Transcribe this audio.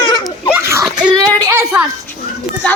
Ready sir.